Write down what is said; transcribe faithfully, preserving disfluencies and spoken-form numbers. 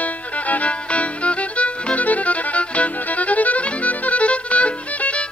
(no speech)